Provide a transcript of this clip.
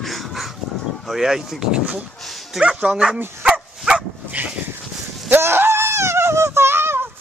Oh yeah, you think you can pull? Think you're stronger than me?